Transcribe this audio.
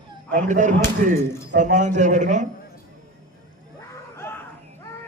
Committee తరపు నుంచి సన్మానం చేయబడును.